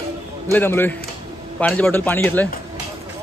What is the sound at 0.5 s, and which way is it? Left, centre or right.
A man's voice, centre.